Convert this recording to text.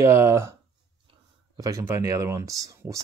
If I can find the other ones. We'll see.